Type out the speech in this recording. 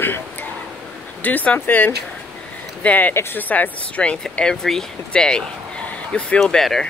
Do something that exercises strength every day. You'll feel better.